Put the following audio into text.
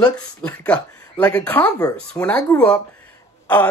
Looks like a Converse. When I grew up,